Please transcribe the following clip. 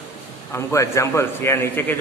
हमको एग्जाम्पल्स या नीचे के।